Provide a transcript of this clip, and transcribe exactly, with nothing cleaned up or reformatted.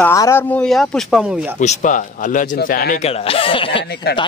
RR మూవీయా Pushpa మూవీయా? Pushpa, Allu Arjun fan ఇక్కడ.